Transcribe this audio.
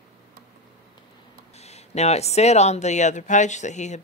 Now it said on the other page that he had